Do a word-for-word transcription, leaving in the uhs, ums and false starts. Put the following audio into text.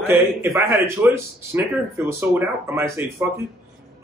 Okay, if I had a choice, Snicker, if it was sold out, I might say fuck it.